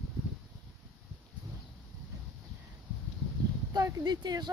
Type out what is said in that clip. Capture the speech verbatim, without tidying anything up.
Так детей.